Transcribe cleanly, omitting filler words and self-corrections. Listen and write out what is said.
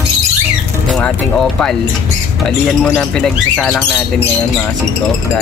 Yung ating opal. Bali yan muna ang pinagsasalang natin ngayon mga siko.